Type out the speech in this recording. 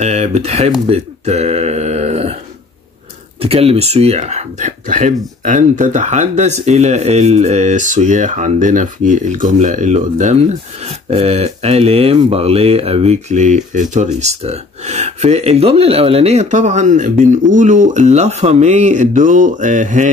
بتحب تكلم السياح، تحب أن تتحدث إلى السياح. عندنا في الجملة اللي قدامنا elle aime parler avec les touristes. في الجملة الأولانية طبعا بنقوله la famille de.